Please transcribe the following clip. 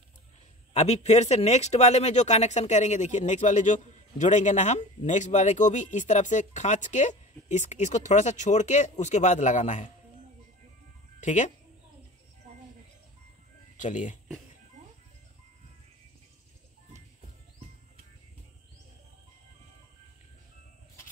अभी फिर से नेक्स्ट वाले में जो कनेक्शन करेंगे, देखिए नेक्स्ट वाले जो जोड़ेंगे ना हम, नेक्स्ट वाले को भी इस तरफ से खांच के इसको थोड़ा सा छोड़ के उसके बाद लगाना है, ठीक है। चलिए।